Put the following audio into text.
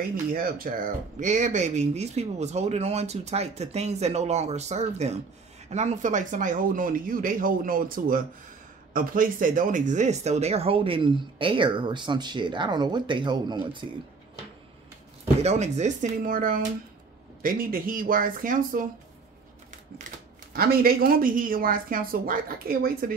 They need help, child. Yeah, baby. These people was holding on too tight to things that no longer serve them. And I don't feel like somebody holding on to you. They holding on to a place that don't exist. So they're holding air or some shit. I don't know what they holding on to. They don't exist anymore, though. They need to heed wise counsel. I mean, they gonna be heeding wise counsel. Why? I can't wait till this.